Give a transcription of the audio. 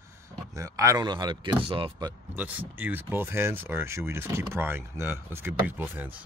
Now, I don't know how to get this off, but let's use both hands, or should we just keep prying? Nah, let's use both hands.